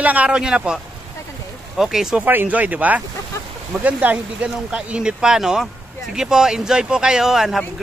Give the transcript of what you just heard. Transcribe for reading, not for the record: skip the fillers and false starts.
Ilang araw nyo na po? Second day. Okay, so far enjoy, di ba? Maganda, hindi ganun kainit pa, no? Yes. Sige po, enjoy po kayo and have